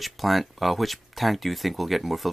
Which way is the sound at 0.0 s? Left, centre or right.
Centre.